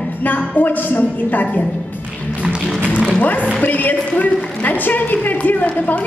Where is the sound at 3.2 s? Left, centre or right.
Left.